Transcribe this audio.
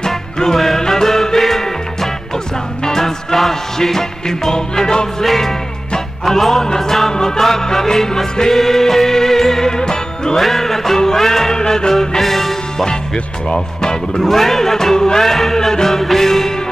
Cruella de Vil, on samo nas plaši tim pogledom zlim, al ona samo takav ima stil. Cruella, Cruella de Vil. Buff je strasna. Cruella, Cruella de Vil.